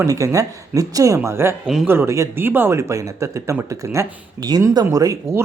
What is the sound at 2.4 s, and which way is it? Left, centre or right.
Speech, right.